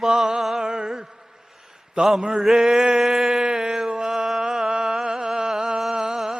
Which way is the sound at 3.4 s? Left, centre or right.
Centre.